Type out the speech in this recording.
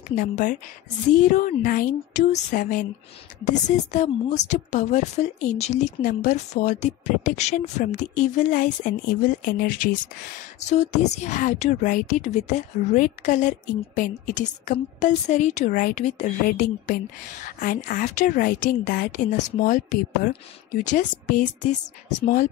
Number 0927. This is the most powerful angelic number for the protection from the evil eyes and evil energies. So this you have to write it with a red color ink pen. It is compulsory to write with red ink pen. And after writing that in a small paper, you just paste this small